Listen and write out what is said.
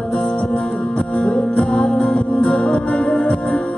This day we gather in your name.